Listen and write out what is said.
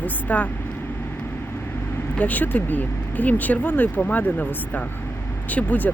Вуста. Якщо тобі, крім червоної помади на вустах чи будь-якого